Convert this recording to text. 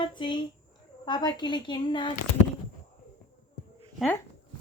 ஆச்சு பாப்பா கிளிக்கு என்ன ஆச்சு? ஆ?